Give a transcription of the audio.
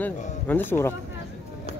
ما عندهاش أوراق.